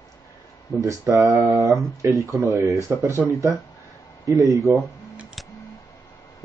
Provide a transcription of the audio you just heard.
donde está el icono de esta personita y le digo.